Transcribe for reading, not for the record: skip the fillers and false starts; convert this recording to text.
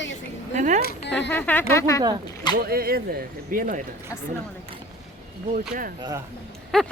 হ্যাঁ না? বউটা? বিয়ে নয় এটা। বউটা।